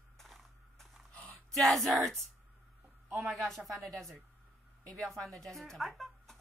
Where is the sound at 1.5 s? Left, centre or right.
Centre.